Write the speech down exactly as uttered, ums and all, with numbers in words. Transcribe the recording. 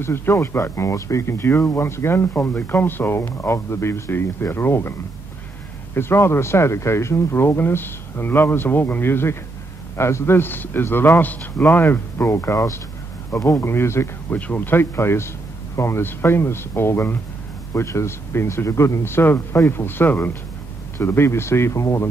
This is George Blackmore speaking to you once again from the console of the B B C Theatre Organ. It's rather a sad occasion for organists and lovers of organ music, as this is the last live broadcast of organ music which will take place from this famous organ, which has been such a good and serve, faithful servant to the B B C for more than